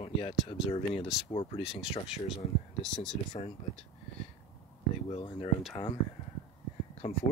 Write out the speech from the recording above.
Don't yet observe any of the spore-producing structures on this sensitive fern, but they will in their own time come forward.